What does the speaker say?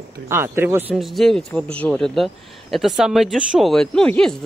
А, 3,89 в обжоре, да? Это самое дешевое. Ну, есть.